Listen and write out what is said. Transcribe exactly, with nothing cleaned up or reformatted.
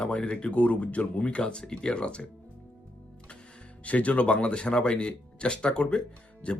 সেনাবাহিনীর একটি গৌরব উজ্জ্বল ভূমিকা আছে, ইতিহাস আছে। সেই জন্য বাংলাদেশ সেনাবাহিনী চেষ্টা করবে যে।